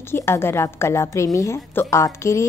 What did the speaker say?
कि अगर आप कला प्रेमी हैं तो आपके लिए।